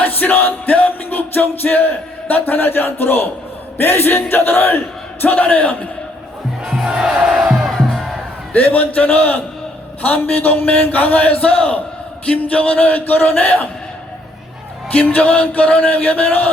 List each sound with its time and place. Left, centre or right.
0.0 s music: left
3.8 s a man's voice: left
6.7 s music: centre
8.5 s a man's voice: left
15.1 s a man's voice: left